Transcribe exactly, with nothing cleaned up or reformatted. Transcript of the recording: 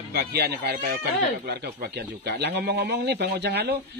Bagian yang Pak Yoga juga keluarga kebagian juga. Lah, ngomong-ngomong nih, Bang Ojang Halo.